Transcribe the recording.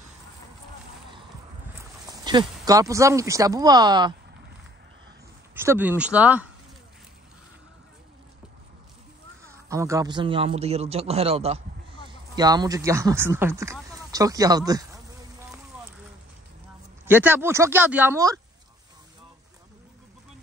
Tüh, karpuzlar mı gitmişler baba? Şu da büyümüş la. Ama karpuzların yağmurda yarılacaklar herhalde. Yağmurcuk yağmasın artık. Çok yağdı. Yeter bu, çok yağdı yağmur.